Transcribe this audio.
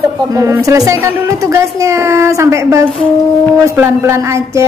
Selesaikan dulu tugasnya sampai bagus, pelan-pelan aja.